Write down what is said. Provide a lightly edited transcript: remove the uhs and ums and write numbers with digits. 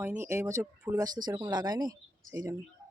হয়নি এই বছর, ফুল গাছ তো সেরকম লাগায়নি, সেই জন্য।